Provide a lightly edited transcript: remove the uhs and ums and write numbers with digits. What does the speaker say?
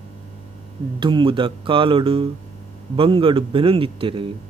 ದುಂಬುದ ಕಾಲೊಡು ಬಂಗಡ್ ಬೆನೊಂದಿತ್ತೆರ್.